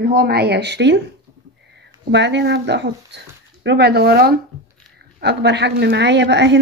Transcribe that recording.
اللي هو معايا 20، وبعدين هبدأ أحط ربع دوران أكبر حجم معايا بقى هنا.